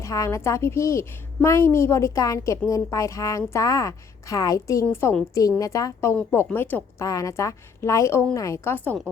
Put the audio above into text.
ทางนะจ๊ะพี่ๆ ไม่มีบริการเก็บเงินปลายทางจ้า ขายจริงส่งจริงนะจ๊ะ ตรงปกไม่จกตานะจ๊ะ ไลฟ์องค์ไหนก็ส่ง